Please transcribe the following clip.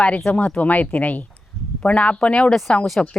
वारीचं महत्त्व माहिती नाही, पण आपण एवढंच सांगू शकतो.